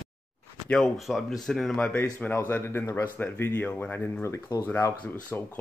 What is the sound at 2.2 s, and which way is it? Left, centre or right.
Speech, left.